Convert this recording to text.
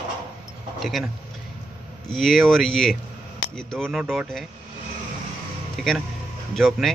ठीक है ना। ये और ये दोनों डॉट है, ठीक है ना, जो अपने।